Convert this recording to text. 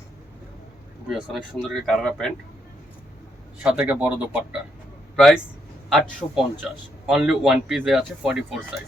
Viewers, অনেক সুন্দর একটা গারারা প্যান্ট, সাথে একটা বড় দোপাট্টা। Price 850, only one পিসে আছে, 44 সাইজ।